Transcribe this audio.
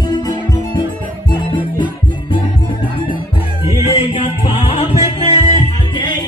Ingat papete.